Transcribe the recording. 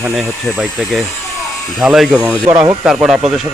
এখানে হচ্ছে বাইকটাকে ঢালাই করা হোক, তারপর আপনাদের সাথে।